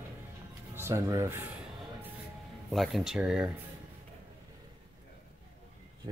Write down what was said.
Sunroof, black interior.